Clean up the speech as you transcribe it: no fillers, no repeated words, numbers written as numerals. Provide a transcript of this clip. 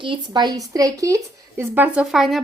Kids by Stray Kids. Jest bardzo fajna.